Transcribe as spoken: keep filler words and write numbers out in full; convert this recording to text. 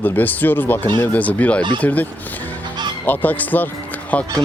Besliyoruz. Bakın neredeyse bir ay bitirdik. Atakslar hakkında.